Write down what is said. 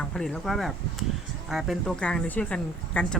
ผลิตแล้วก็แบบ เป็นตัวกลางในช่วยกันกันจำ